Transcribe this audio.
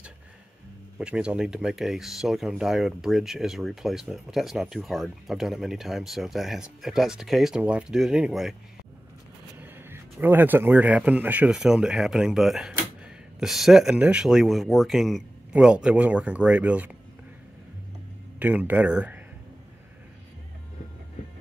Which means I'll need to make a silicone diode bridge as a replacement. But that's not too hard. I've done it many times, so if that's the case, then we'll have to do it anyway. Well, I had something weird happen. I should have filmed it happening, but the set initially was working. Well, it wasn't working great, but it was doing better.